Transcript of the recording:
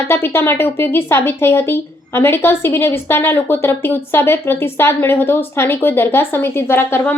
માતા પિતા માટે ઉપયોગી સાબિત થઈ હતી. આ મેડિકલ શિબિરને વિસ્તારના લોકો તરફથી ઉત્સાહભેર પ્રતિસાદ મળ્યો હતો. સ્થાનિકોએ દરગાહ સમિતિ દ્વારા કરવામાં.